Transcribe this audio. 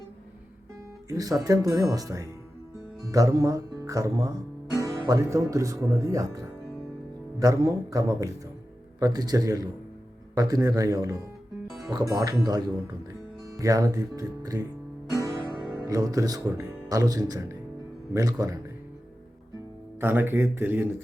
ఇవి సత్యంతోనే వస్తాయి. ధర్మ కర్మ ఫలితం తెలుసుకున్నది యాత్ర. ధర్మం కర్మ ఫలితం. ప్రతి చర్యలో, ప్రతి నిర్ణయంలో ఒక పాఠం దాగి ఉంటుంది. జ్ఞానదీప్తి 3లో తెలుసుకోండి, ఆలోచించండి, మేల్కొనండి. తనకే తెలియని.